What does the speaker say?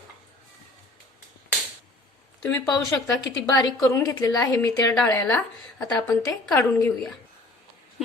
तुम्ही पाहू शकता किती बारीक करून घेतलेलं आहे मी त्या डाळ्याला. आता आपण ते काढून घेऊया.